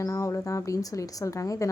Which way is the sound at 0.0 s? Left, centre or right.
Left.